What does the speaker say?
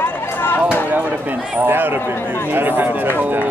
Oh, that would have been awesome. That would have been beautiful. That would have been a touchdown.